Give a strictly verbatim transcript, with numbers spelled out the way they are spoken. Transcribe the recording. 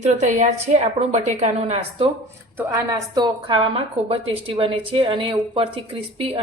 મિત્રો, તૈયાર છે આપણો બટેકાનો નાસ્તો. તો આ નાસ્તો ખાવામાં ખૂબ જ ટેસ્ટી બને છે અને ઉપરથી ક્રિસ્પી.